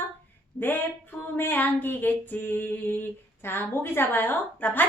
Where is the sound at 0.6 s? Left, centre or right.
Left.